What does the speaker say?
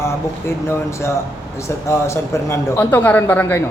Bukidnon sa San Fernando. Onto ngaran barangay, no?